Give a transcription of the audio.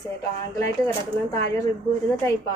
കേട്ടോ. ആംഗിളായിട്ട് കിടക്കുന്ന താഴെ റിബ് വരുന്ന ടൈപ്പാണ്.